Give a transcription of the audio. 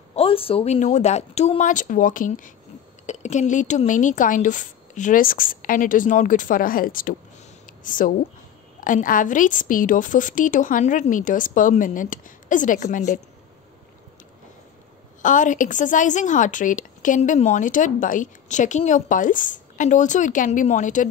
Also, we know that too much walking can lead to many kind of risks and it is not good for our health too. So, an average speed of 50 to 100 meters per minute is recommended. Our exercising heart rate can be monitored by checking your pulse, and also it can be monitored